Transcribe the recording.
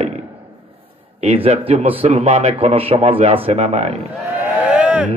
এই জাতীয় মুসলমান এখনো সমাজে আছে না নাই?